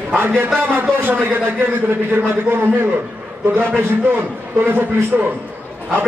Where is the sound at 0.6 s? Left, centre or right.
Right.